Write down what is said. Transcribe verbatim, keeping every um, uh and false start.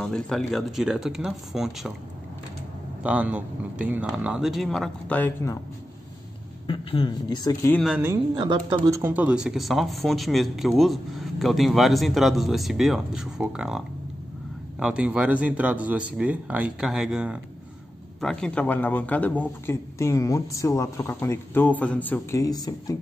Ele tá ligado direto aqui na fonte, ó. Tá, não, não tem nada de maracutaia aqui não. Isso aqui não é nem adaptador de computador, isso aqui é só uma fonte mesmo que eu uso, porque ela tem várias entradas U S B, ó. Deixa eu focar lá. Ela tem várias entradas U S B, aí carrega. Pra quem trabalha na bancada é bom, porque tem um monte de celular, trocar conector, fazendo não sei o que, e sempre tem